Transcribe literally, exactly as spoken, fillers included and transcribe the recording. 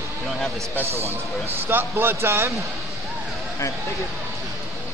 We don't have the special ones for you. Stop blood time. All right, thank you.